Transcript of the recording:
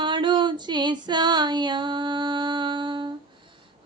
చేసాయా.